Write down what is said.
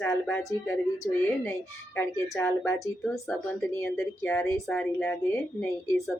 ચાલબાજી કરવી જોઈએ નહીં, કારણ કે ચાલબાજી તો સંબંધની અંદર ક્યારેય સારી લાગે નહીં. એ.